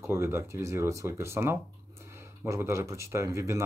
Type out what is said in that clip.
Ковида активизировать свой персонал. Может быть, даже прочитаем вебинар.